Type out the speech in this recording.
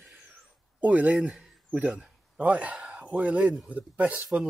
Oil in, we're done. Right, oil in with the best fun.